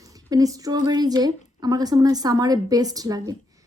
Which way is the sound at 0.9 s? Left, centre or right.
Centre.